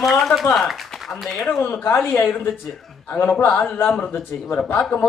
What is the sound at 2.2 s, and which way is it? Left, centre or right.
A man's voice, left.